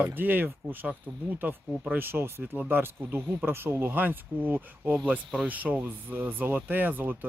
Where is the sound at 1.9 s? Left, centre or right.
Right.